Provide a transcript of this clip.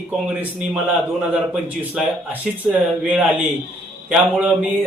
काँग्रेसनी मला 2025ला अशीच वेळ आली, त्यामुळं मी.